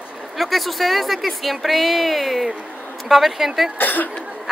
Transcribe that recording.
Lo que sucede es de que siempre va a haber gente.